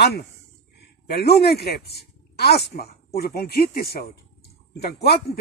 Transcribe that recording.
Wer Lungenkrebs, Asthma oder Bronchitis hat und einen Garten